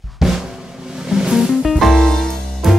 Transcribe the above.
(no speech)